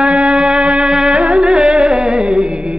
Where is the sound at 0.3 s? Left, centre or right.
Right.